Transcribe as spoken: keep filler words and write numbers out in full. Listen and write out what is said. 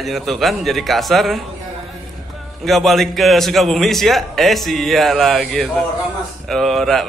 Tuh kan jadi kasar. Nggak balik ke Sukabumi sih ya? Eh sia lagi tuh. Ora, Mas. Ora.